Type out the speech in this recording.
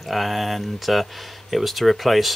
and it was to replace